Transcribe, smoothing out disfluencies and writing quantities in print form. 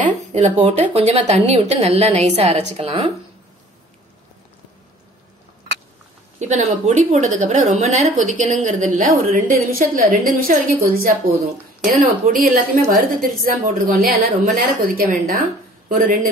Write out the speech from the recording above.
இதுல போட்டு கொஞ்சமா தண்ணி விட்டு நல்லா நைஸா அரைச்சுக்கலாம். இப்ப நம்ம பொடி போட்டதுக்கு அப்புறம் ரொம்ப நேரம் கொதிக்கணுங்கிறது இல்ல, ஒரு 2 நிமிஷம் வரைக்கும் கொதிச்சா போதும். ஏன்னா நம்ம பொடி எல்லாத்தையுமே வறுத்து திரிச்சு தான் போட்டிருக்கோம் இல்லையா, அதனால ரொம்ப நேரம் கொதிக்க வேண்டாம். ஒரு 2